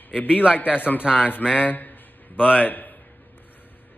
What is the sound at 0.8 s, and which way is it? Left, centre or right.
A man's voice, left.